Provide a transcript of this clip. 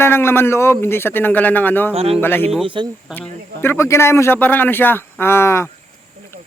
Ng laman loob, hindi siya tinanggalan ng ano, ng balahibo. Ano yun, parang Pero pag kinain mo siya, parang ano siya,